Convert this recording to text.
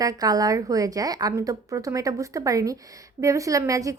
Colour হয়ে যায়। আমি তো প্রথমে এটা বুঝতে পারিনি, ভেবেছিলাম ম্যাজিক।